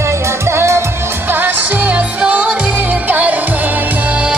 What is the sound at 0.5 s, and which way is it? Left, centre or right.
Music, right.